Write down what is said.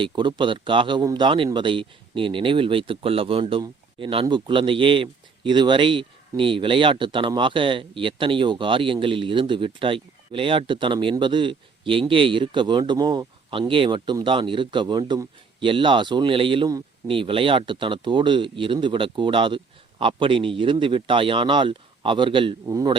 கொடுப்பதற்காகவும் தான் என்பதை நீ நினைவில் வைத்துக் கொள்ள வேண்டும். என் அன்பு குழந்தையே, இதுவரை நீ விளையாட்டுத்தனமாக எத்தனையோ காரியங்களில் இருந்து விட்டாய். விளையாட்டுத்தனம் என்பது எங்கே இருக்க வேண்டுமோ அங்கே மட்டும்தான் இருக்க வேண்டும். எல்லா சூழ்நிலையிலும் நீ விளையாட்டுத்தனத்தோடு இருந்துவிடக்கூடாது. அப்படி நீ இருந்து விட்டாயானால் அவர்கள் உன்னுடைய